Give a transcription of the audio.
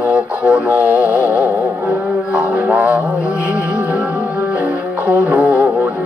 この甘いこの。